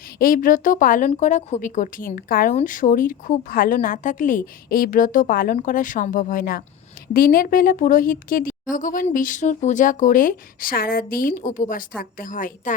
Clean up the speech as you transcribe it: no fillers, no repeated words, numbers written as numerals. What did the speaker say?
এই ব্রত পালন করা খুবই কঠিন, কারণ শরীর খুব ভালো না থাকলে এই ব্রত পালন করা সম্ভব হয় না। দিনের বেলা পুরোহিতকে ভগবান বিষ্ণুর পূজা করে সারা দিন উপবাস থাকতে হয়।